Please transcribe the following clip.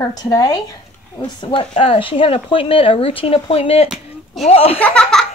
Her today was what she had an appointment, a routine appointment. Whoa.